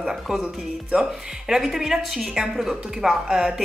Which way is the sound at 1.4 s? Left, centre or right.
Centre.